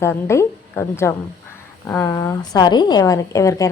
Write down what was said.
అండి, కొంచెం సారీ ఎవరికైనా.